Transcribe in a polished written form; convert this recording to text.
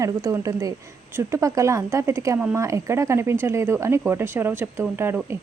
అడుగుతూ ఉంటుంది. చుట్టుపక్కల అంతా వెతికామమ్మా, ఎక్కడా కనిపించలేదు అని కోటేశ్వరరావు చెప్తూ ఉంటాడు.